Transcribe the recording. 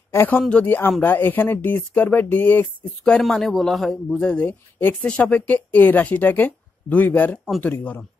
এখন যদি আমরা এখানে d square by d x square মানে বলা হয়, বোঝা যায় এক্স এর সাপেক্ষে এই রাশিটাকে দুইবার অন্তরীকরণ।